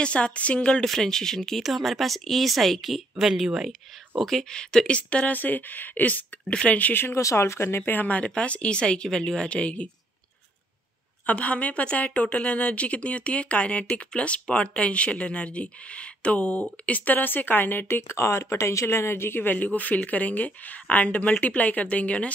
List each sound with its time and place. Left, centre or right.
0.0 s a woman's voice: left
0.8 s speech: centre
4.3 s a woman's voice: centre; by 6.2 s left
6.4 s a woman's voice: left
6.8 s speech: left
7.2 s speech: left
7.8 s a woman's voice: left
11.2 s a woman's voice: left
18.9 s a woman's voice: left